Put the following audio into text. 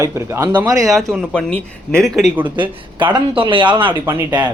வாய்ப்பு இருக்குது. அந்த மாதிரி ஏதாச்சும் ஒன்று பண்ணி நெருக்கடி கொடுத்து கடன் தொல்லையால் நான் அப்படி பண்ணிட்டேன்.